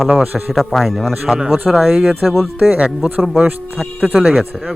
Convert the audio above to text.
ভালোবাসা সেটা পায়নি, মানে 7 বছর আগে গেছে বলতে 1 বছর বয়স থাকতে চলে গেছে।